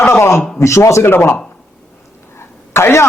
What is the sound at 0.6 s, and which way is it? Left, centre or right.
Speech, left.